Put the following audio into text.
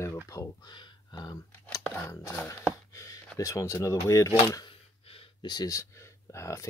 Liverpool. And this one's another weird one. This is, I think.